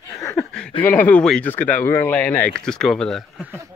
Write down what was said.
If you want to have a wee, just go down. We're going to lay an egg, just go over there.